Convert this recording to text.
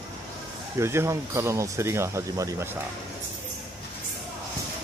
4時半からの競りが始まりました。